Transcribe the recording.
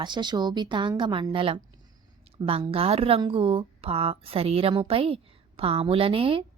పాశశోభితాంగ మండలం, బంగారు రంగు శరీరముపై పాములనే.